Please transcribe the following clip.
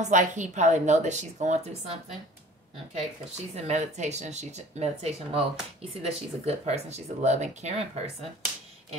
Like he probably know that she's going through something. Okay, because she's in meditation. She's in meditation mode. You see that she's a good person. She's a loving, caring person.